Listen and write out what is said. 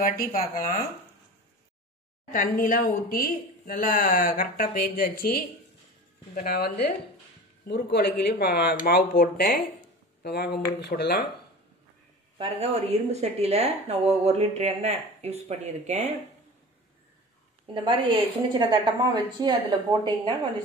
வாட்டி பார்க்கலாம். தண்ணிலாம் ஊற்றி நல்லா கரெக்டாக பேஞ்சாச்சு. இப்போ நான் வந்து முறுக்கு உலக்கையிலையும் மாவு போட்டேன். இப்போ வாங்க முறுக்கு சுடலாம். பாருங்கள், ஒரு இரும்பு சட்டியில் நான் 1 லிட்டர் எண்ணெய் யூஸ் பண்ணியிருக்கேன். இந்த மாதிரி சின்ன சின்ன தட்டமாக வச்சு அதில் போட்டிங்கன்னா கொஞ்சம்.